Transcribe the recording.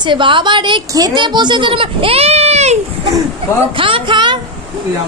বাবা রে, খেতে বসেছে। এই খা খা।